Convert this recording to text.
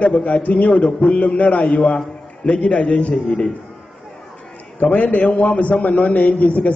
Da bukatun yau da kullum na rayuwa na gidajen shahidai. Kamar yadda 'yan uwa musamman na wannan yanki suka.